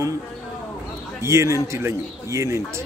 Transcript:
Yéenenti lañu yéenenti.